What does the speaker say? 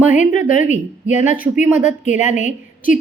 महेंद्र दळवी यांना छुपी मदत केल्याने.